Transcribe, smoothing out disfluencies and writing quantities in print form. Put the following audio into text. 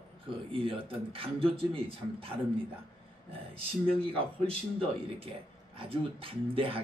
그 이 어떤 강조점이 참 다릅니다. 신명기가 훨씬 더 이렇게 아주 담대하게.